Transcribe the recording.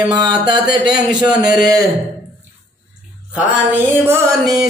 মাথাতে টেনশন রে। খানি বনি।